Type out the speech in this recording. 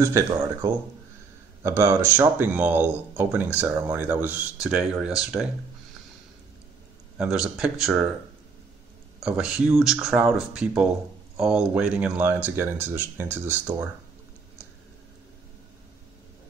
Newspaper article about a shopping mall opening ceremony that was today or yesterday. And there's a picture of a huge crowd of people all waiting in line to get into the store.